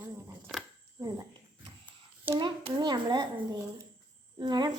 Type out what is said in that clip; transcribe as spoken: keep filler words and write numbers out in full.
ഇങ്ങനെ പറ്റും. പിന്നെ ഇനി നമ്മൾ എന്ത് ചെയ്യും? ഇങ്ങനെ.